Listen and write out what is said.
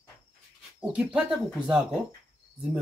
Ukipata kuku zako zime.